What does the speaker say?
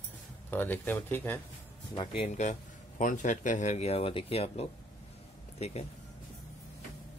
थोड़ा देखने में ठीक है। बाकी इनका फ्रंट साइड का हेयर गया हुआ देखिए आप लोग, ठीक है।